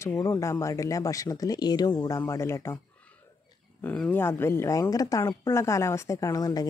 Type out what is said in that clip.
ചൂടും ഉണ്ടാകാൻ പാടില്ല, ഭക്ഷണത്തിൽ എരിവും കൂടാൻ പാടില്ല കേട്ടോ. ഇനി അത് ഭയങ്കര തണുപ്പുള്ള കാലാവസ്ഥയൊക്കെ ആണെന്നുണ്ടെങ്കിൽ.